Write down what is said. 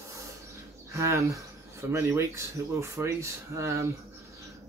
Ham for many weeks, it will freeze.